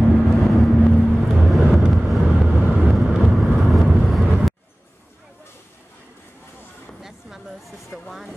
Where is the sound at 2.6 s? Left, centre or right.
Centre.